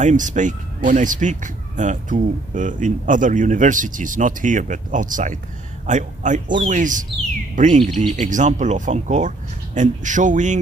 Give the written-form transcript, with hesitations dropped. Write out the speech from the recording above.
When I speak in other universities, not here but outside, I always bring the example of Angkor and showing.